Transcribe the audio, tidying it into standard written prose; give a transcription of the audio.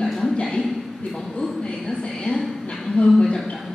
Đoạn nóng chảy thì bỏng ướt này nó sẽ nặng hơn và trầm trọng.